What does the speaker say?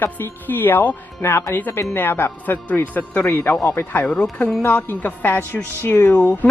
กับสีเขียวนะครับ อันนี้จะเป็นแนวแบบ street street เอาออกไปถ่ายรูปข้างนอกกินกาแฟชิลๆ